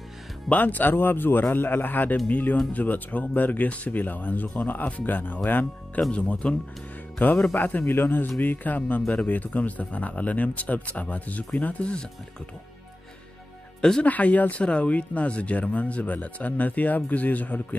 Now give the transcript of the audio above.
ብኣንጻሩ ኣብዚ ወራር ልዕሊ 1 ሚልዮን ዝበጽሑ በርጌስ ሲቪላውያን ዝኾኑ ኣፍጋናውያን ከም ዝሞቱን ከባቢ 4 ሚልዮን ህዝቢ ካብ መንበሪ ቤቱ ከም ዝተፈናቐለን እዮም ጸብጻባት እዚ ኩናት እዚ ዘመልክቱ። እዚ ንሓያል ሰራዊት ናዚ ጀርመን ዝበለጸን ነቲ ኣብ ግዜ ዝሑል።